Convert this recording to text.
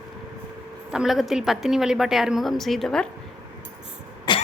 தமிழகத்தில் பத்தினி வழிபாட்டை அறிமுகம் செய்தவர்.